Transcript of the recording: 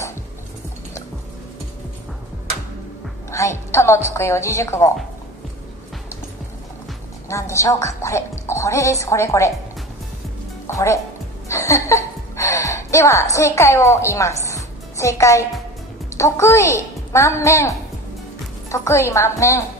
はい、とのつく四字熟語。何でしょうか。これです。これこれこれ。では正解を言います。正解、得意満面。得意満面。